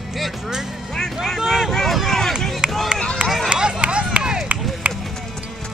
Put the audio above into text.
Run, run, run, run, run!